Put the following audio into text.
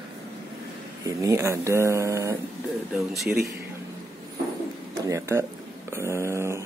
Ini ada daun sirih. Ternyata.